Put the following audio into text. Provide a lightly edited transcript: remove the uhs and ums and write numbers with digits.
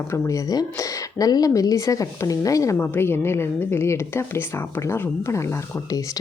சாப்பிட முடியாது. நல்ல மெல்லிசாக கட் பண்ணிங்கன்னா இதை நம்ம அப்படியே எண்ணெயிலேருந்து வெளியே எடுத்து அப்படியே சாப்பிடலாம். ரொம்ப நல்லாயிருக்கும் டேஸ்ட்டு.